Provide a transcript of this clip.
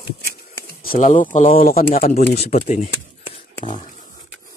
Selalu kalau lock-kan dia akan bunyi seperti ini.